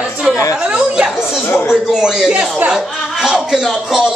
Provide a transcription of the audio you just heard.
Yes, Lord. Hallelujah. This is what we're going in now, right? How can I call